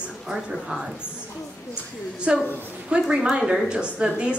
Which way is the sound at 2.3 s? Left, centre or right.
Centre.